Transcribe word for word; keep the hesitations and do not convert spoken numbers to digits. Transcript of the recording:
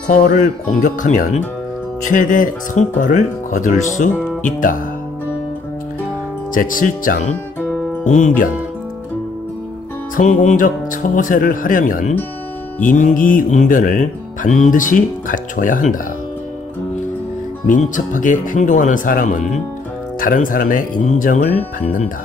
허를 공격하면 최대 성과를 거둘 수 있다. 제칠 장 웅변. 성공적 처세를 하려면 임기응변을 반드시 갖춰야 한다. 민첩하게 행동하는 사람은 다른 사람의 인정을 받는다.